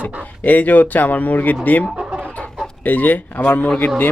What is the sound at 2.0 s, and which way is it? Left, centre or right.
Chicken, right.